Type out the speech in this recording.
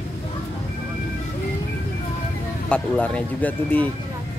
Empat ularnya juga tuh di.